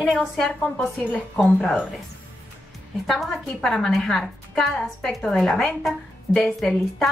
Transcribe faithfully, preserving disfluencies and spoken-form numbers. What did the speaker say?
Y negociar con posibles compradores. Estamos aquí para manejar cada aspecto de la venta, desde el listado.